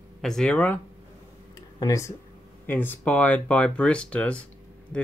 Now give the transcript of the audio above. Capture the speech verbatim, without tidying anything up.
Azera, and it's inspired by baristas.